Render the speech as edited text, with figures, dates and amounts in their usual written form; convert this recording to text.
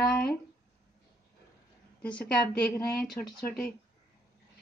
है। जैसे कि आप देख रहे हैं छोटे-छोटे।